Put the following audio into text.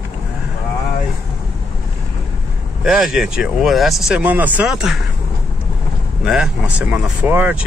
Vai. É, gente, essa Semana Santa, né? Uma semana forte.